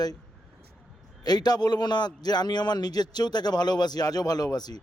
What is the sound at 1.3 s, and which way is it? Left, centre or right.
A man's voice, left.